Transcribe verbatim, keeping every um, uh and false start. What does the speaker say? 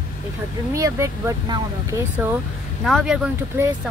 It hurted me a bit, but now I'm okay. So now we are going to play some.